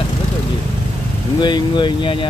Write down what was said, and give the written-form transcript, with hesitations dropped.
Rất nhộn nhịp, người người nhà nhà.